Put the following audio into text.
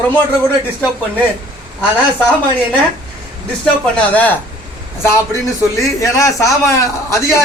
ப்ரொமோட்டரை கூட டிஸ்டர்ப் பண்ணு, ஆனால் சாமானியனை டிஸ்டர்ப் பண்ணாத அப்படின்னு சொல்லி. ஏன்னா அதிகாரி.